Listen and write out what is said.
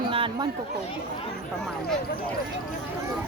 งานบ้านกกอกประมาณนี้